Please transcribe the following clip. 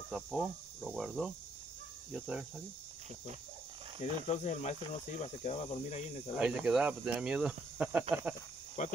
Tapó, lo guardó y otra vez salió. Se fue. Y entonces el maestro no se iba, se quedaba a dormir ahí en el salón. Ahí se quedaba, pues tenía miedo.